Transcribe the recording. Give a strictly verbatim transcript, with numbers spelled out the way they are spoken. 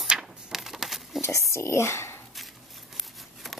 Just see.